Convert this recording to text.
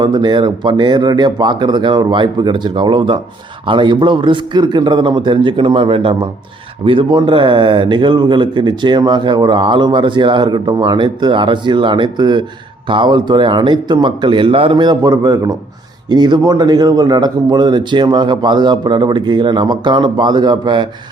வந்து நேரடியாக பார்க்குறதுக்கான ஒரு வாய்ப்பு கிடச்சிருக்கு, அவ்வளவுதான். ஆனால் இவ்வளவு ரிஸ்க் இருக்குன்றதை நம்ம தெரிஞ்சுக்கணுமா வேண்டாமா? இது போன்ற நிகழ்வுகளுக்கு நிச்சயமாக ஒரு ஆளும் அரசியலாக இருக்கட்டும், அனைத்து அரசியல், அனைத்து காவல்துறை, அனைத்து மக்கள் எல்லாருமே தான் பொறுப்பேற்கணும். இனி இது போன்ற நிகழ்வுகள் நடக்கும்பொழுது நிச்சயமாக பாதுகாப்பு நடவடிக்கைகளை, நமக்கான பாதுகாப்பை